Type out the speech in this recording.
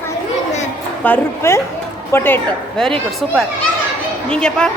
பருப்பு, potato. Very good, super. நீங்கப்பா?